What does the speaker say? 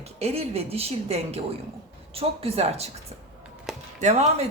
Eril ve dişil denge uyumu. Çok güzel çıktı. Devam.